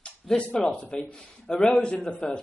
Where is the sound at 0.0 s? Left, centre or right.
Centre.